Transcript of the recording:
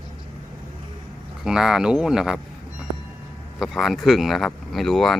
ข้างหน้านู้นนะครับ สะพานครึ่งนะครับ ไม่รู้ว่า